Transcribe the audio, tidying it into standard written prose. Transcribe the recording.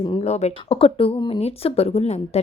సిమ్లో పెట్టి ఒక 2 మినిట్స్ బొరుగులను.